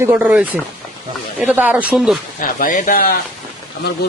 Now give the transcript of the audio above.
গরুটা রয়েছে, এটা তো আরো সুন্দর। হ্যাঁ ভাই, এটা আমার।